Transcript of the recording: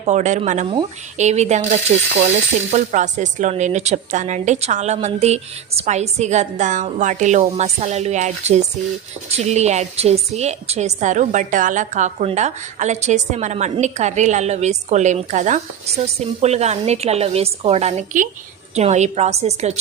Powder మనము ఏ విధంగా చేసుకోవాలో సింపుల్ ప్రాసెస్లో నేను చెప్తానండి. చాలామంది స్పైసీగా వాటిలో మసాలాలు యాడ్ చేసి చిల్లీ యాడ్ చేసి చేస్తారు. బట్ అలా కాకుండా అలా చేస్తే మనం అన్ని కర్రీలలో వేసుకోలేం కదా. సో సింపుల్గా అన్నిట్లలో వేసుకోవడానికి ఈ ప్రాసెస్లో.